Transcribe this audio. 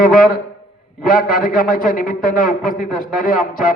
बरोबर या कार्यक्रमाच्या निमित्तानं उपस्थित असणारे आमच्या.